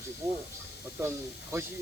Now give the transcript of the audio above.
가지고 어떤 거시.